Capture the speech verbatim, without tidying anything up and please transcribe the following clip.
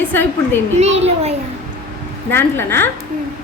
చేసావు ఇప్పుడు దీన్ని? నీళ్ళు పోయాలి. దాంట్లోనా?